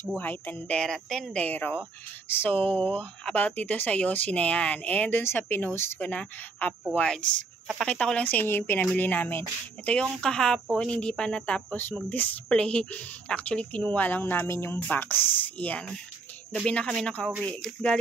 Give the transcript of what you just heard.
Buhay Tendera, Tendero. So, about dito sa Yosi na yan. And dun sa pinost ko na upwards. Papakita ko lang sa inyo yung pinamili namin. Ito yung kahapon, hindi pa natapos mag-display. Actually, kinuha lang namin yung box. Yan. Gabi na kami nakauwi. Galing